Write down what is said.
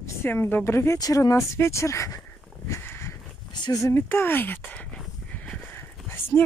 Всем добрый вечер. У нас вечер. Все заметает. Снег.